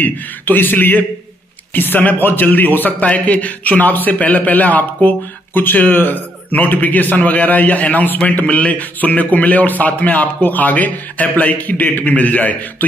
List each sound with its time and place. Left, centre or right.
0.0 s a man's voice: left
3.0 s a man's voice: left